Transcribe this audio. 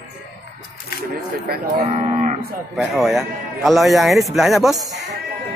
Ini PO. PO ya. Kalau yang ini sebelahnya, Bos?